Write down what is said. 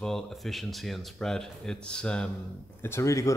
Efficiency and spread. It's a really good